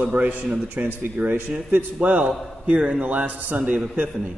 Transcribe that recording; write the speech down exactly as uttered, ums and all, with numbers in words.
Celebration of the Transfiguration. It fits well here in the last Sunday of Epiphany.